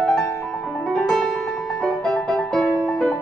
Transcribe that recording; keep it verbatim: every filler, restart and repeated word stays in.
(no speech)